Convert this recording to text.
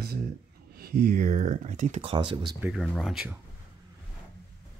Is it here? I think the closet was bigger in Rancho.